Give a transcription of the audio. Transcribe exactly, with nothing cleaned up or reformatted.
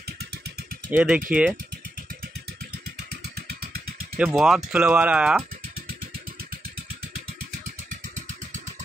ये देखिए, ये बहुत फ्लावर आया।